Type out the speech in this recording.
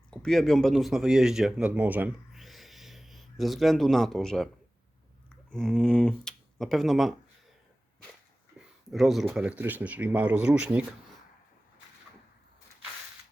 Kupiłem ją, będąc na wyjeździe nad morzem, ze względu na to, że na pewno ma rozruch elektryczny, czyli ma rozrusznik.